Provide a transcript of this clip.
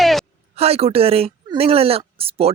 Hi കൂട്ടുകാരെ, നിങ്ങളെല്ലാം spot.